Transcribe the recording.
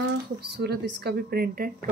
खूबसूरत इसका भी प्रिंट है।